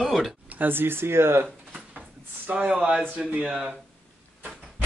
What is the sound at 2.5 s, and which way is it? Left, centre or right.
Speech, right.